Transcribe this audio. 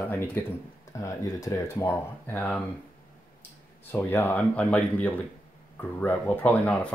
I need to get them either today or tomorrow. So yeah, I might even be able to grab, well, probably not if